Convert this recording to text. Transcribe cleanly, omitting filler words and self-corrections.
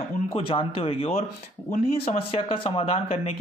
उनको जानते होंगे और उन्हीं समस्या का समाधान करने।